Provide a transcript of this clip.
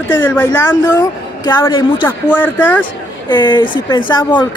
Del bailando, que abre muchas puertas, si pensás